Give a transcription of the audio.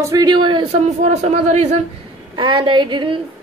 Video for some other reason, and I didn't.